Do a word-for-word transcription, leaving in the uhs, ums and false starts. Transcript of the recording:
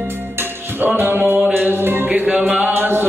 Son amores que jamás.